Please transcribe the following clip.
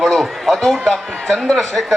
ಅದು ಡಾಕ್ಟರ್ ಚಂದ್ರಶೇಖರ್.